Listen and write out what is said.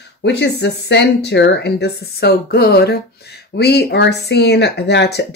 which is the center, and this is so good. We are seeing that.